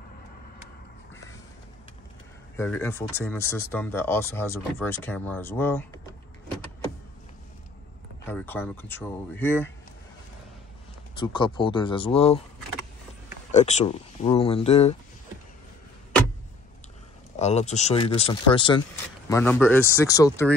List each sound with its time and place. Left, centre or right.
2.5 s speech: centre
8.3 s speech: centre
11.1 s speech: centre
13.5 s speech: left
17.4 s speech: left